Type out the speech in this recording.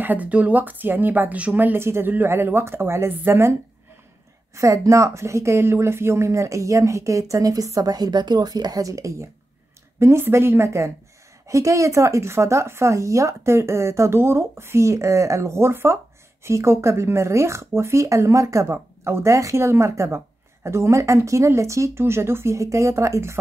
نحددوا الوقت، يعني بعض الجمل التي تدل على الوقت أو على الزمن. فعندنا في الحكاية الأولى في يوم من الأيام، الحكاية الثانية في الصباح الباكر، وفي أحد الأيام. بالنسبة للمكان، حكاية رائد الفضاء فهي تدور في الغرفة في كوكب المريخ وفي المركبة أو داخل المركبة. هذو هما الأمكنة التي توجد في حكاية رائد الفضاء.